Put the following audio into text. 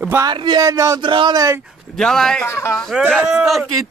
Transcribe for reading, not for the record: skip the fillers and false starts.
Barney je neutrálnej! Dělej! Taky.